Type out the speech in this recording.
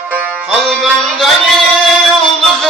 Qalbimdagi.